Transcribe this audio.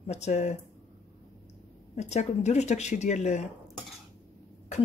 ما تاكل، ما ديروش داكشي ديال.